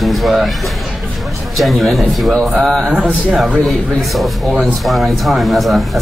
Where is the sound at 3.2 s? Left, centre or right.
Centre.